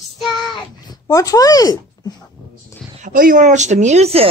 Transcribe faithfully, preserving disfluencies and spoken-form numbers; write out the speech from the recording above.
Watch what? Oh, you wanna watch the music?